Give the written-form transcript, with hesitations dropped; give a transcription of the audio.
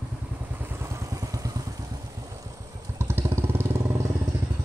(no speech)